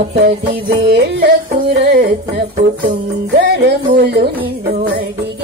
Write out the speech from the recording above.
10 వేళ్లకు రత్నపు టుంగరములు నిన్ను అడిగి.